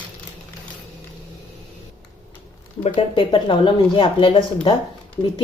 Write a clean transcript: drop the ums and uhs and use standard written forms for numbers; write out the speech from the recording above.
Butter paper लावलं म्हणजे आपल्याला सुद्धा भीती.